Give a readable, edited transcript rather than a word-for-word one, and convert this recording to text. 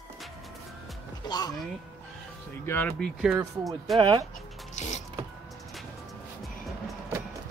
Okay, so you got to be careful with that.